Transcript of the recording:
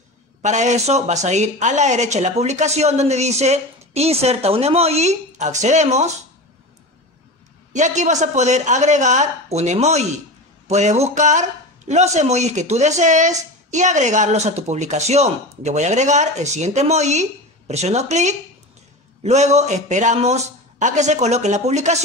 Para eso vas a ir a la derecha de la publicación donde dice inserta un emoji, accedemos. Y aquí vas a poder agregar un emoji. Puedes buscar los emojis que tú desees y agregarlos a tu publicación. Yo voy a agregar el siguiente emoji, presiono clic, luego esperamos a que se coloque en la publicación.